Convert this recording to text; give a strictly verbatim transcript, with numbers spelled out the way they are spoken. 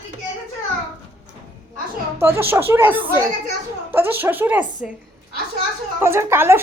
তোদের শ্বশুর এসছে, তোদের শ্বশুর এসছে, তোদের কালো।